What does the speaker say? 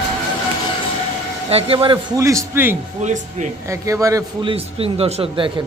একেবারে ফুল স্প্রিং। ফুল স্প্রিং। একেবারে ফুল স্প্রিং দর্শক দেখেন।